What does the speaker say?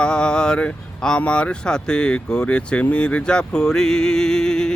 আমার সাথে করেছে মীর জাফরি।